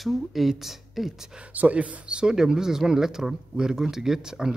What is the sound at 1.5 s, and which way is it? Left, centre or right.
Speech, right.